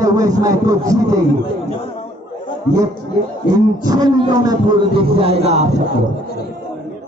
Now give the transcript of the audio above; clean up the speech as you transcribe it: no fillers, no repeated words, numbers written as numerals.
हुए इस मैच को जीतेगी। ये इन 6 मिनटों में पूरा दिख जाएगा आप सबको।